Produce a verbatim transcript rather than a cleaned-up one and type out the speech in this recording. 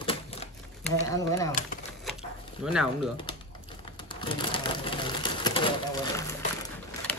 Này, ăn gói nào? Gói nào cũng được.